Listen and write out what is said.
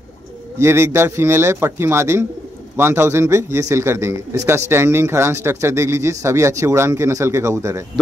ये रेगदार फीमेल है, पट्टी मादिन, 1000 पे ये सेल कर देंगे। इसका स्टैंडिंग खड़ान स्ट्रक्चर देख लीजिए, सभी अच्छे उड़ान के नस्ल के कबूतर है।